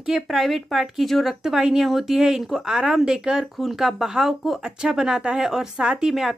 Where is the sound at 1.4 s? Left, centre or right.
Centre.